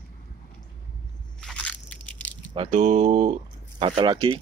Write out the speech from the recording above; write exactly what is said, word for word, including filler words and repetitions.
Batu bata lagi.